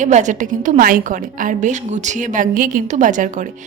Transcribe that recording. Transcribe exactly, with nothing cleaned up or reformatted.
বাজারটা কিন্তু মাই করে, আর বেশ গুছিয়ে বাগিয়ে কিন্তু বাজার করে।